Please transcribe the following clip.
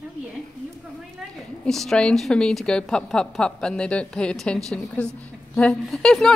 Oh yeah, you've got my leggings. It's strange for me to go pup, pup, pup, and they don't pay attention because they've not.